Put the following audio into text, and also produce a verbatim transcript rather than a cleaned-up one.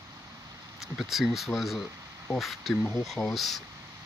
Beziehungsweise auf dem Hochhaus.